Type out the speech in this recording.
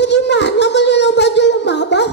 Di mana meuli loba jelema, Abah?